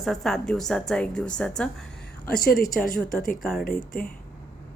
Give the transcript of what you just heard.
7 दिवसाचा, एक दिवसाचा असे रिचार्ज होतात हे कार्ड इथे.